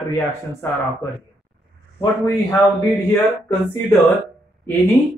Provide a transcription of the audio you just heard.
Reactions are occur here. What we have did here, consider any